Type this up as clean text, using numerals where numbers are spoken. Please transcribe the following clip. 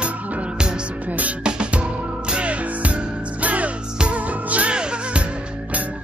How about a first impression?